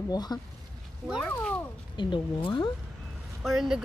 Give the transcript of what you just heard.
Wall? Where? In the wall? Or in the